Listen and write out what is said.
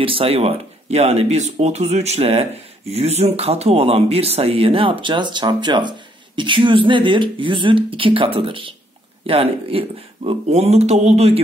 Bir sayı var. Yani biz 33 ile 100'ün katı olan bir sayıyı ne yapacağız? Çarpacağız. 200 nedir? 100'ün 2 katıdır. Yani onlukta olduğu gibi.